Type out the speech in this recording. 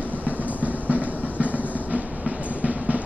(no speech)